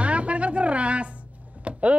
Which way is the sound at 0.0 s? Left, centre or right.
Right.